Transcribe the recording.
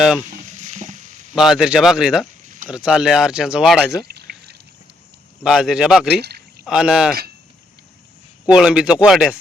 बाजरीच्या भाकरी. तर चाललंय अर्चनाचं वाढायचं बाजरीच्या भाकरी आणि कोळंबीचं कोरड्यास.